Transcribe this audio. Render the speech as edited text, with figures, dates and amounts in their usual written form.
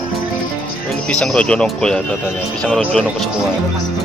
Ini pisang rojonongko ya katanya, pisang rojonongko semua.